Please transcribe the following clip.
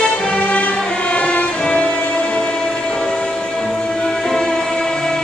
(no speech)